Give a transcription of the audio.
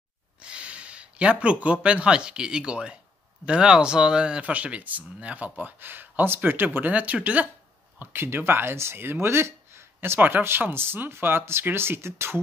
Jeg plukket opp en harke i går. Den er altså den første vitsen jeg fant på. Han spurte hvordan jeg turte det. Han kunne jo være en seriemorder. Jeg sparte av sjansen for at det skulle sitte to.